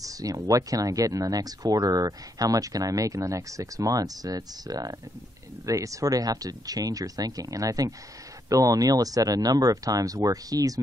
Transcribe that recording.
You know, what can I get in the next quarter, or how much can I make in the next 6 months? They sort of have to change your thinking. And I think Bill O'Neil has said a number of times where he's